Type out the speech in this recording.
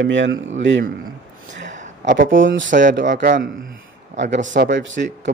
Damien Lim. Apapun saya doakan agar Sabah FC.